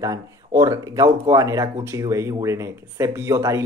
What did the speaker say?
Hor gaurkoan erakutsi du Egigurenek ze pilotari.